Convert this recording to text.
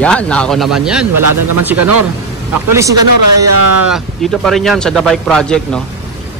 Yan, nako naman yan. Wala na naman si Kanor. Actually, si Kanor ay dito pa rin yan sa The Bike Project, no?